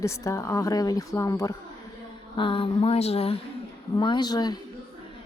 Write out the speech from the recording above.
400 гривень фламберг. Майже.